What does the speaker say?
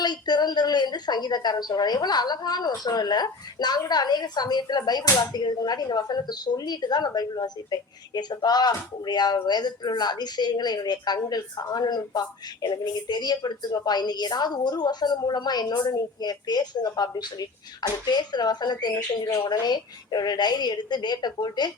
திறந்தருளும் என்று சங்கீதக்காரன் சொல்றாரு. எவ்வளவு அழகான வசனம் இல்ல? நான் கூட அநேக சமயத்துல பைபிள் வாசிக்கிறதுக்கு முன்னாடி இந்த வசனத்தை சொல்லிட்டு தான் நான் பைபிள் வாசிப்பேன். ஏசப்பா, உங்களுடைய வேதத்தில் உள்ள அதிசயங்களை என்னுடைய கண்கள் காணணும்ப்பா, எனக்கு நீங்க தெரியப்படுத்துங்கப்பா, இன்னைக்கு ஏதாவது ஒரு வசனம் மூலமா என்னோட நீங்க பேசுங்கப்பா அப்படின்னு சொல்லிட்டு அந்த பேசுற வசனத்தை என்ன செஞ்சிருவேன், உடனே என்னோட டைரி எடுத்து டேட்டை போட்டு.